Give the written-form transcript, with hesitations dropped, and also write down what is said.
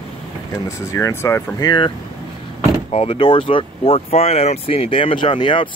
And this is your inside from here. All the doors work fine. I don't see any damage on the outside.